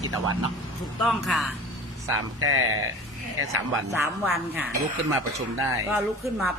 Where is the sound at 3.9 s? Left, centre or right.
Centre.